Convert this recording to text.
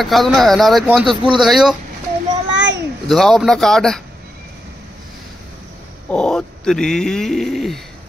कहा ना NRI कौन सा स्कूल दिखाइयो, दिखाओ अपना कार्ड। ओ तेरी।